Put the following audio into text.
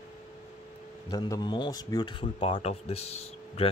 Then the most beautiful part of this dress.